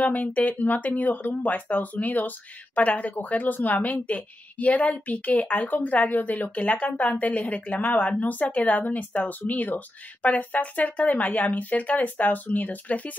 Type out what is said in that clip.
Nuevamente no ha tenido rumbo a Estados Unidos para recogerlos nuevamente, y era el Piqué, al contrario de lo que la cantante le reclamaba, no se ha quedado en Estados Unidos para estar cerca de Miami, cerca de Estados Unidos.